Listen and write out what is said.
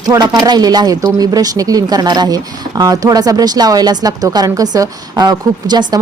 थोडाफार राहिलेला आहे, तो मी ब्रशने क्लीन करणार आहे. थोडासा ब्रश लावायलाच लागतो, कारण कसं खूप जास्त.